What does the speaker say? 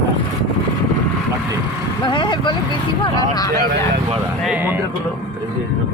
হ্যাঁ, বলে বেশি ভাড়া না, 2.5 লাখ ভাড়া। এই মন্দিরগুলো এই যে।